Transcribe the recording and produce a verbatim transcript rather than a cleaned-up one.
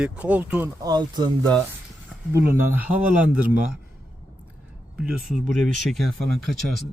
Koltuğun altında bulunan havalandırma, biliyorsunuz buraya bir şeker falan kaçar.